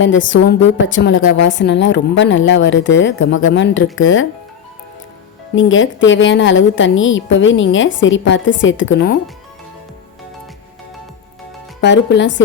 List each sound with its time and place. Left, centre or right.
0.0 s a woman's voice: left
5.5 s a woman's voice: left
11.8 s a woman's voice: left